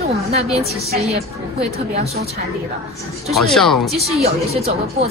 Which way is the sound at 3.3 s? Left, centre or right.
Centre.